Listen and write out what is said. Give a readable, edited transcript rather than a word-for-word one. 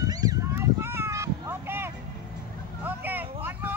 Okay. Okay, one more.